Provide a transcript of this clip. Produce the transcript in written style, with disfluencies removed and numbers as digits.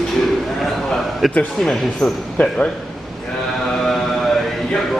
It's their steam engines for the pit, right? Yep.